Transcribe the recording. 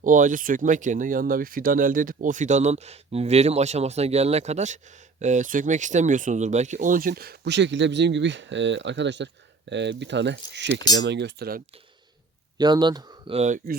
O ağacı sökmek yerine yanına bir fidan elde edip o fidandan verim aşamasına gelene kadar sökmek istemiyorsunuzdur belki. Onun için bu şekilde bizim gibi arkadaşlar bir tane şu şekilde hemen gösterelim. Yandan